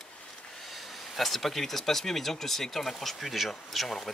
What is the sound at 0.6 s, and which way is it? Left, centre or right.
Speech, centre.